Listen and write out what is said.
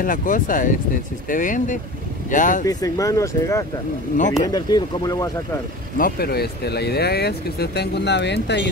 Es la cosa, si usted vende, ya. Es que en mano se gasta. No, pero ya invertido, ¿cómo le voy a sacar? No, pero la idea es que usted tenga una venta y